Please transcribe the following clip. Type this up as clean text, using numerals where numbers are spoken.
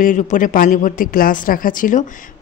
এর উপরে পানি ভর্তি গ্লাস রাখা ছিল।